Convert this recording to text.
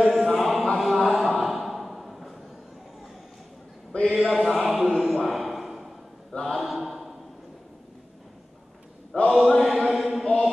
3,000 ล้านบาท ปีละ30,000 กว่า ล้าน เราให้เงินอบ